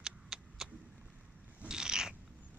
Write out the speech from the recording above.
(no speech)